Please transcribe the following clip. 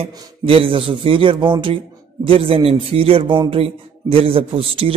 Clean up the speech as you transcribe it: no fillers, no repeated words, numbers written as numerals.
There is a superior boundary, there is an inferior boundary, there is a posterior.